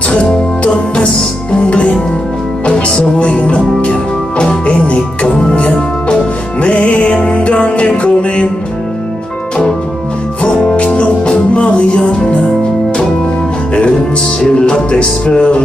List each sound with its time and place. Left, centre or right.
0.1 s music: left
2.7 s music: centre
3.2 s music: left
10.8 s music: left
14.6 s music: left